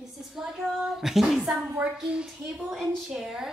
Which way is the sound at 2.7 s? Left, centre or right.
Centre.